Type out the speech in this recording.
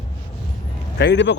Kay ri pa.